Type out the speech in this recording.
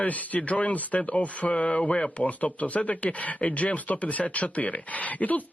Joint Stand-Off Weapons, тобто все-таки AGM-154. І тут